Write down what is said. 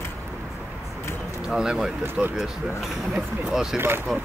Ali nemojte to 200, osim ako.